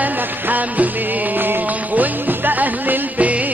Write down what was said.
حميت وانت أهل البيت.